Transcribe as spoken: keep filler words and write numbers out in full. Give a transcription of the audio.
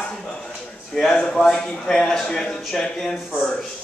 If you have the Viking Pass, you have to check in first.